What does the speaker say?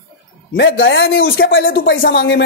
मैं गया नहीं, उसके पहले तू पैसा मांगे।